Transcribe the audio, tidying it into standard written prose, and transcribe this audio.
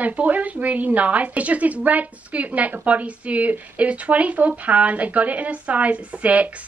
I thought it was really nice. It's just this red scoop neck bodysuit. It was £24. I got it in a size 6.